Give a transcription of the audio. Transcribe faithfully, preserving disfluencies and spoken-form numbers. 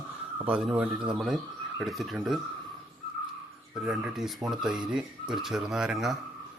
അപ്പോൾ അതിന് വേണ്ടിയിട്ട് നമ്മൾ എടുത്തിട്ടുണ്ട് ഒരു രണ്ട് ടീസ്പൂൺ തൈര്, ഒരു ചെറുനാരങ്ങ.